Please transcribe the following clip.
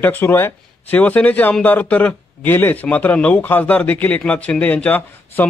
बैठक सुरू आहे. शिवसेनेचे आमदार तर गेलेच, मात्र 9 खासदार देखील एकनाथ शिंदे यांच्या.